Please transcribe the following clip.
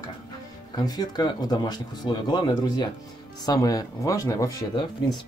Конфетка в домашних условиях. Главное, друзья, самое важное вообще, да, в принципе,